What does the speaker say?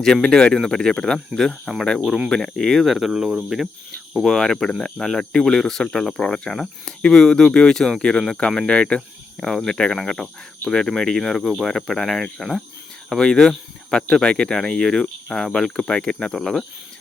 ജമ്പിന്റെ കാര്യം ഒന്ന് പരിചയപ്പെടുത്താം. ഇത് നമ്മുടെ ഉറുമ്പിന്, ഏത് തരത്തിലുള്ള ഉറുമ്പിനും ഉപകാരപ്പെടുന്ന നല്ല അടിപൊളി റിസൾട്ടുള്ള പ്രോഡക്റ്റാണ്. ഇത് ഉപയോഗിച്ച് നോക്കിയിട്ടൊന്ന് കമൻറ്റായിട്ട് ഒന്നിട്ടേക്കണം കേട്ടോ. പുതിയതായിട്ട് മേടിക്കുന്നവർക്ക് ഉപകാരപ്പെടാനായിട്ടാണ്. അപ്പോൾ ഇത് 10 പാക്കറ്റാണ് ഈ ഒരു ബൾക്ക് പാക്കറ്റിനകത്തുള്ളത്.